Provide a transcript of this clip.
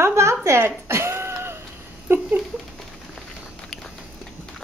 How about that?